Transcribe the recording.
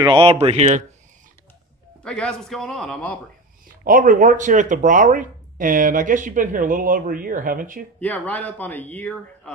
To Aubrey here. Hey guys, what's going on? I'm Aubrey. Aubrey works here at the Briary, and I guess you've been here a little over a year, haven't you? Yeah, right up on a year.